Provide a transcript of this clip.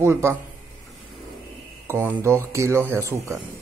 Pulpa con 2 kilos de azúcar.